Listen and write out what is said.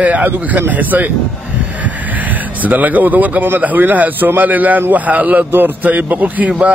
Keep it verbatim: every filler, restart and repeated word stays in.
Ee cadowga ka naxisay. Sida laga wada warqabo, madaxweynaha Somaliland waxaa la doortay boqolkiiba.